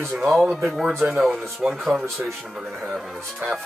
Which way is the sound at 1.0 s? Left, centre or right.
Right.